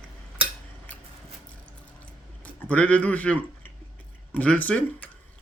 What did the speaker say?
Предыдущие жильцы.